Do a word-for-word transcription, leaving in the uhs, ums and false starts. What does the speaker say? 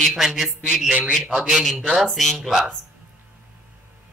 Define the speed limit again in the same class.